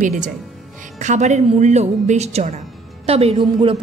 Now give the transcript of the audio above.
বেড়ে যায়। খাবারের মূল্যও বেশ চড়া। তবে রুমগুলো।